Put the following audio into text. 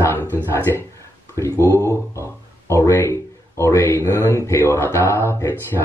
분사제. 그리고 array, array는 배열하다, 배치하다.